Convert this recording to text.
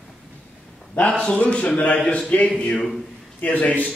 That solution that I just gave you is a